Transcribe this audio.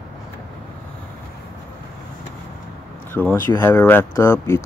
So once you have it wrapped up, you